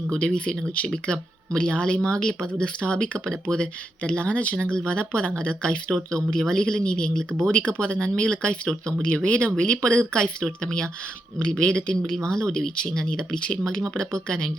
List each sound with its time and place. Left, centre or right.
0.1 s speech: centre